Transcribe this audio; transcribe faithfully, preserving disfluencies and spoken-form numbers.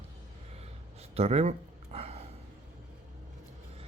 Старим.